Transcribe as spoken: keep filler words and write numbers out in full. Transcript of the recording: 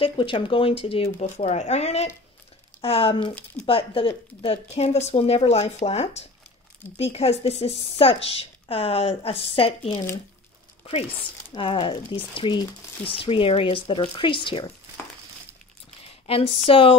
Which I'm going to do before I iron it. Um, but the, the canvas will never lie flat because this is such uh, a set-in crease, uh, these three, these three areas that are creased here. And so